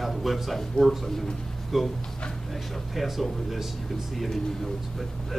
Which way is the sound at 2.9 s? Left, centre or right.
Centre.